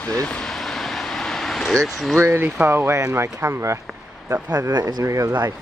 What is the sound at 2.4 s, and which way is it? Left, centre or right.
Speech, right.